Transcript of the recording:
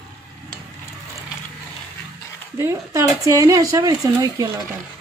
ഇത് തിളച്ചതിന് ശേഷം വെളിച്ചെണ്ണ ഒഴിക്കുള്ളൂ കേട്ടോ.